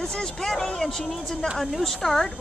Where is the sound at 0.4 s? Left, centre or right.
Centre.